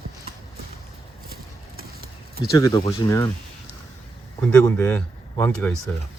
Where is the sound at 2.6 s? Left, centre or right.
Centre.